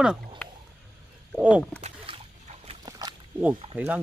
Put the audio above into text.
Ô. Ô, thấy lăng.